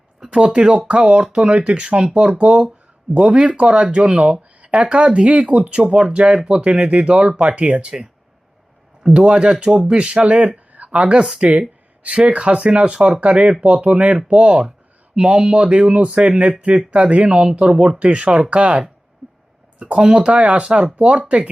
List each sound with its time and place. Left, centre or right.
0.3 s speech: right
3.6 s speech: right
5.9 s speech: right
9.3 s speech: right
14.3 s speech: right
19.8 s speech: right